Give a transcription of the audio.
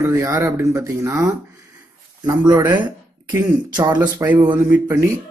யார் அப்படின்னு பார்த்தீங்கன்னா நம்மளோட king Charles five வந்து மீட் பண்ணி.